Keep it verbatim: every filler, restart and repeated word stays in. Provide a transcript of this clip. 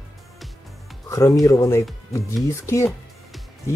Хромированные диски.